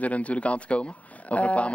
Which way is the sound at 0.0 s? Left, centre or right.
Left.